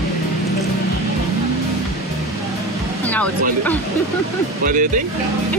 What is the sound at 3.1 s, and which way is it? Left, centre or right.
Speech, centre.